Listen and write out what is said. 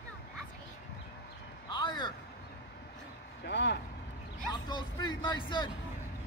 Higher. Stop. Stop those feet, Mason.